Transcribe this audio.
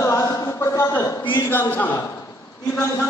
दरवाजे के ऊपर क्या था? तीर का निशान। तीर का निशान।